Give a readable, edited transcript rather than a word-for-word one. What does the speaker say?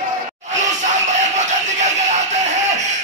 सांब एक वक्त निकल कर आते हैं।